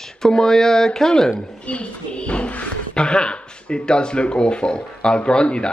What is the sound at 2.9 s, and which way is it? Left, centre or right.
Speech, left.